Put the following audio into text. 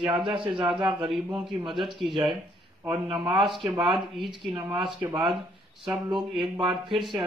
ज़्यादा से ज़्यादा गरीबों की मदद की जाए और नमाज के बाद, ईद की नमाज के बाद सब लोग एक बार फिर से।